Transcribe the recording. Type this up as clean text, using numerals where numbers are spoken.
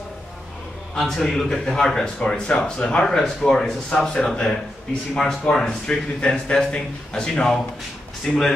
Until you look at the hard drive score itself. So the hard drive score is a subset of the PCMark score, and it's strictly tense testing. As you know, stimulated.